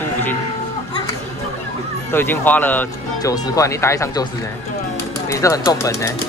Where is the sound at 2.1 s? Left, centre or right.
Centre.